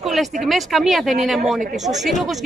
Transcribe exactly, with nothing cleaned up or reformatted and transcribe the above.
Δύσκολες στιγμές καμία δεν είναι μόνη της. Ο Σύλλογος.